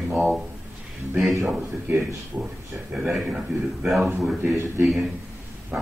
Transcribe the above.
Eenmaal een beetje op het verkeerde spoor gezet. Wij werken natuurlijk wel voor deze dingen, maar